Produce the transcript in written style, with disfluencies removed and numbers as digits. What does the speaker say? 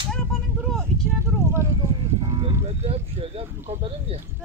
Arabanın duru, içine duru var o doluyor. Ben de hep şeyler, yukarı benim ya.